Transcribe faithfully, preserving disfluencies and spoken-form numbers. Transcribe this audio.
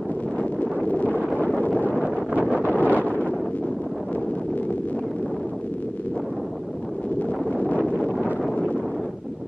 (no speech)